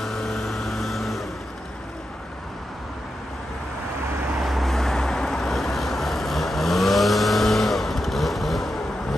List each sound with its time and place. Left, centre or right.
0.0 s vehicle: centre
4.4 s vehicle: centre